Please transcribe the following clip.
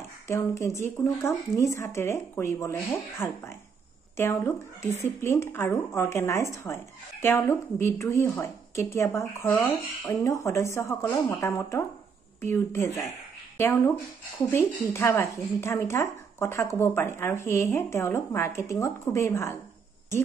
তেওঁলোকে যিকোনো কাম নিজ হাতেৰে কৰিবলৈহে ভাল পায়। তেওঁলোক ডিচিপ্লিনড আৰু অৰ্গেনাইজড হয়। তেওঁলোক বিদ্ৰোহী হয়, কেতিয়াবা ঘৰৰ অন্য সদস্যসকলৰ মতামতৰ বিৰুদ্ধে যায়। তেওঁলোক খুবেই মিঠাভাষী, মিঠা মিঠা কথা ক'ব পাৰে আৰু সেয়েহে তেওঁলোক মাৰ্কেটিঙত খুবেই ভাল। যি।